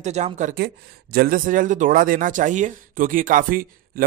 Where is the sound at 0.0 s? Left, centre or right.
Right.